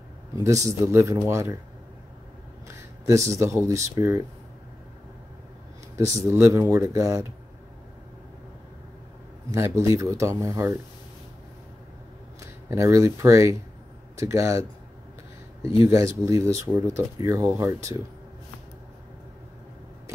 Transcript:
And this is the living water. This is the Holy Spirit. This is the living Word of God. And I believe it with all my heart. And I really pray to God that you guys believe this word with your whole heart too.